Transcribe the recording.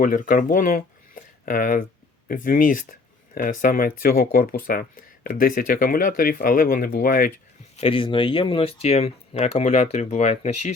Колір карбону. Вміст саме цього корпуса 10 акумуляторів, але вони бувають різної ємності. Акумуляторів бувають на 6.